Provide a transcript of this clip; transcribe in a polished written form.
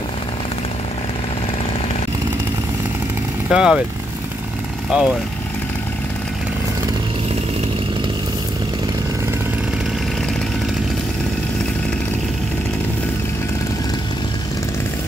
Se van a ver. Ahora.